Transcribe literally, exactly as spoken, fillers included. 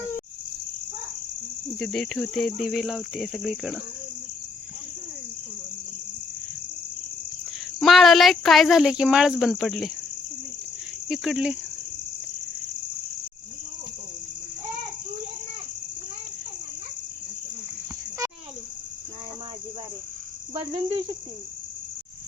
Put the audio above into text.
दिदी ठेवते, दिवे लावते सगळीकडं. माळाला एक काय झाले की माळच बंद पडले इकडले. नाही, माझी बारी बदलून देऊ शकते मी.